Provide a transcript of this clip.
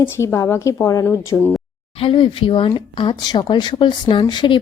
বাবাকে পরানোর জন্য। হ্যালো এভরিওয়ান, আজ সকাল সকাল স্নান সেরে।